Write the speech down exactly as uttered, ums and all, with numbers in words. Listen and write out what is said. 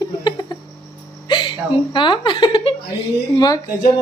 हा. आणि मग? त्याच्यानंतर.